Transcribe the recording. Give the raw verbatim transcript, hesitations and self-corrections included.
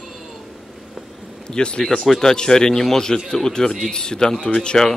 Если какой-то ачарья не может утвердить сиддханту вичар,